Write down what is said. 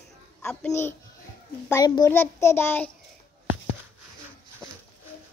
अपनी बलबुरत।